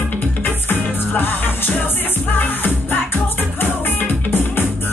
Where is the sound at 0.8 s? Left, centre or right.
Left.